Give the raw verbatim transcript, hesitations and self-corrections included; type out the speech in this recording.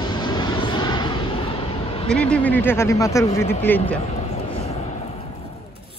মিনিটে মিনিটে খালি মাথার উপরে দিয়ে প্লেন যায়।